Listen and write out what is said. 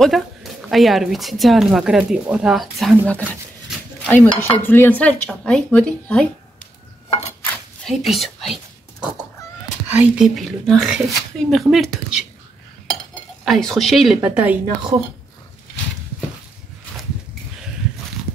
და აი არ ვიცი, ძალიან მაგრად იყო რა, ძალიან მაგრად. აი მოდი შეძლიანს არ ჭამ. აი მოდი, აი. აი ბიზო, აი კოკო. აი დებილო, ნახე, აი მე ღმერთო ჩემ. აი ეს ხო შეიძლება დაინახო.